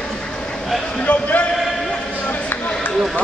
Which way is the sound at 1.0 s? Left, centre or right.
Left.